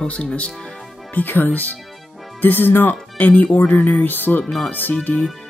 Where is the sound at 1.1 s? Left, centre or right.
Left.